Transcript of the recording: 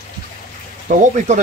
But what we've got